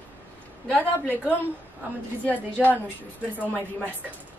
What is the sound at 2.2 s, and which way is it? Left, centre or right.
Speech, left.